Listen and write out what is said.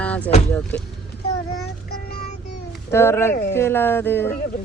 சரி, ஓகே. திறக்கலாது.